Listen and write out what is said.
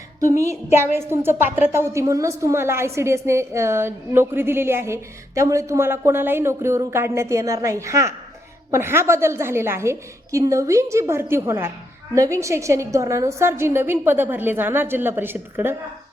तुम्ही त्यावेळेस तुमचं पात्रता होती म्हणूनच तुम्हाला ICDSने नोकरी दिलेली आहे, त्यामुळे तुम्हाला कोणालाही नोकरीवरून काढण्यात येणार नाही. पण हा बदल झालेला आहे की नवीन जी भरती होणार, नवीन शैक्षणिक धोरणानुसार जी नवीन पदं भरले जाणार जिल्हा परिषदकडं.